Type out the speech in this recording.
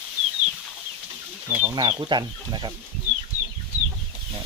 ของนาครูจันนะครับ เนี่ย